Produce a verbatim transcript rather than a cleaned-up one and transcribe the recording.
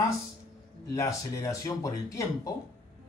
Más la aceleración por el tiempo.